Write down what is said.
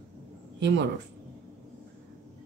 Hemorrhoids.